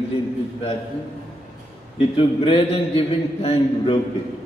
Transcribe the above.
In his fashion, he took bread and giving thanks, broke it.